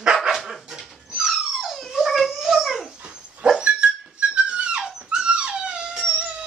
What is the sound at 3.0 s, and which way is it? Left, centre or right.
Dog, right.